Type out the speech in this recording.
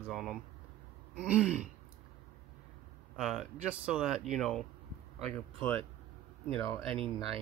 On them. Just so that, you know, I could put, you know, any 9.